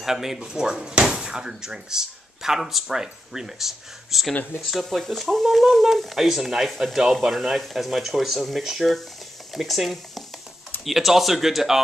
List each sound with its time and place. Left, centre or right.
0.0 s speech: centre